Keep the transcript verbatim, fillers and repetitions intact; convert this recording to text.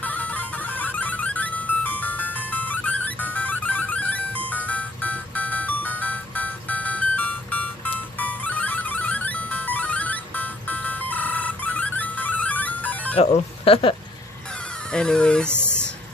Uh-oh. Anyways.